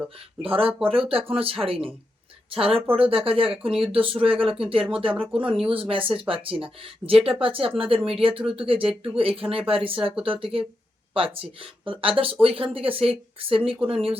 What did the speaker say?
ধরার পরেও তো এখনও ছাড়েনি। ছাড়ার পরেও দেখা যায় এখন যুদ্ধ শুরু হয়ে গেল, কিন্তু এর মধ্যে আমরা কোনো নিউজ মেসেজ পাচ্ছি না। যেটা পাচ্ছি আপনাদের মিডিয়া থ্রু থেকে, যেটুকু এখানে বা রিষড়া কোথাও থেকে পাচ্ছি, আদার্স ওইখান থেকে সেমনি কোনো নিউজ।